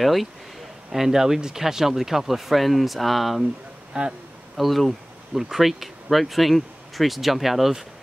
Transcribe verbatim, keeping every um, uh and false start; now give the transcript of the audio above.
Early, and uh, we've just catching up with a couple of friends um, at a little little creek, rope swing, trees to jump out of.